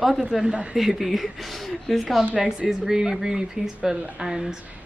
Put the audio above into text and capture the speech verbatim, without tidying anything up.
Other than that baby, this complex is really, really peaceful and.